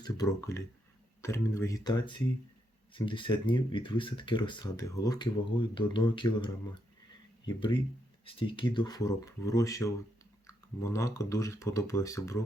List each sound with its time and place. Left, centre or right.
0.0 s speech: centre